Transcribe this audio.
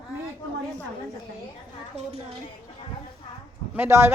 นี่ตัวนี้แบบ แม่ดอย